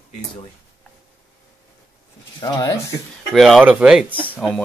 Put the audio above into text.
Easily. Nice. We're out of weights almost.